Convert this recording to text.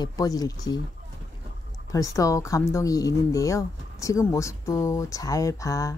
예뻐질지 벌써 감동이 있는데요. 지금 모습도 잘 봐.